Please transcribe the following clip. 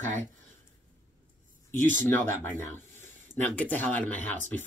Okay? You should know that by now. Now get the hell out of my house before.